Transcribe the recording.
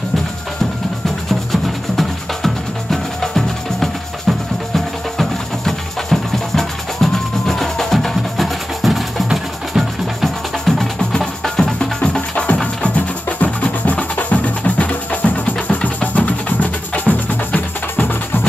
(no speech)